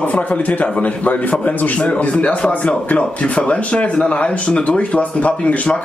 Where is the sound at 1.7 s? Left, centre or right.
Left.